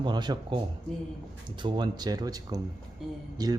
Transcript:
번 하셨고 네. 두 번째로 지금 네.